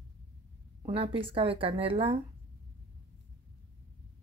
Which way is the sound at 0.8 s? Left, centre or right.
Right.